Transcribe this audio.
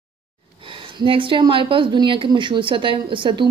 Next है हमारे पास दुनिया के मशहूर सतू।